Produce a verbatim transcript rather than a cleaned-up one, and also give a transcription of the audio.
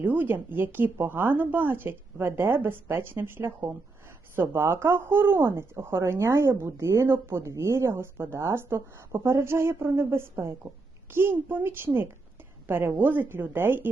Людям, які погано бачать, веде безпечним шляхом. Собака-охоронець охороняє будинок, подвір'я, господарство, попереджає про небезпеку. Кінь-помічник перевозить людей і.